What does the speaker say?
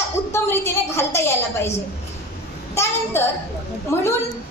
उत्तम रीतीने घालता यायला पाहिजे. त्यानंतर म्हणून.